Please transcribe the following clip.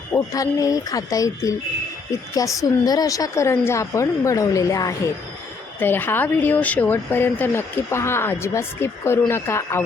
ओठांनीही खाता येतील इतक्या सुंदर अशा करंज्या आपण बनवलेल्या आहेत. तर हा व्हिडिओ शेवटपर्यंत नक्की पहा, अजिबात स्किप करू नका.